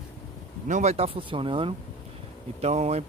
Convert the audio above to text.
Não vai estar funcionando. Então é